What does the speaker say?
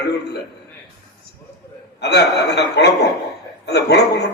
பள்ளிக்கூடத்துல. அதான் குழப்பம். அந்த குழப்பம்.